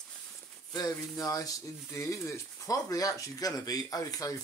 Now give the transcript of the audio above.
Very nice indeed. It's probably actually going to be okay